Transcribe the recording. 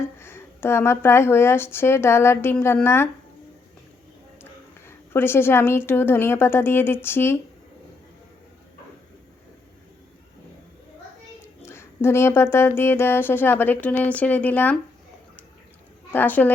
তো আমার প্রায় হয়ে আসছে ডাল আর ডিম রান্না। পরিশেষে আমি একটু ধনিয়া পাতা দিয়ে দিচ্ছি। ধনিয়া পাতা দিয়ে দেওয়া শেষে আবার একটু নেড়ে ছেড়ে দিলাম। তা আসলে।